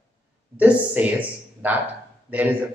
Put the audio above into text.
This says that there is a